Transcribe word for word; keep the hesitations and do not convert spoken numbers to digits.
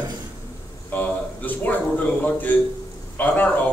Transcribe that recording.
Uh, this morning we're gonna look at, on our